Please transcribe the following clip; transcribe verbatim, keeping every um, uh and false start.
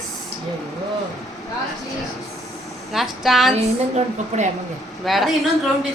ಅಯ್ಯೋ. Last chance. ಇನ್ನೊಂದು round ಕೊಟ್ಬಿಡಿ ಅಮ್ಮಂಗೆ. ಬೇಡ. ಇನ್ನೊಂದು ರೌಂಡ್.